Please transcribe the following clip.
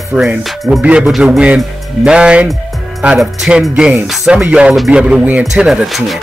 Friend will be able to win 9 out of 10 games. Some of y'all will be able to win 10 out of 10.